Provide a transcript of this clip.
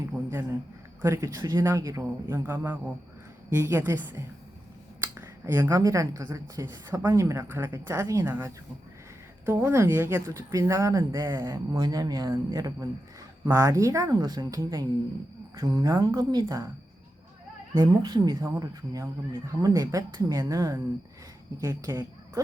이제는 그렇게 추진하기로 영감하고 얘기가 됐어요. 영감이라니까 그렇지 서방님이랑 갈라니까 짜증이 나가지고 또 오늘 얘기가 또 빗나가는데 뭐냐면 여러분 말이라는 것은 굉장히 중요한 겁니다. 내 목숨 이상으로 중요한 겁니다. 한번 내뱉으면은 이게 이렇게.